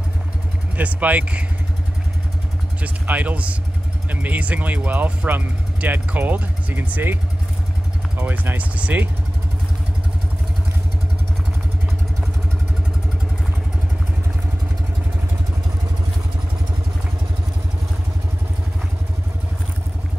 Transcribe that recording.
This bike just idles amazingly well from dead cold, as you can see. Always nice to see.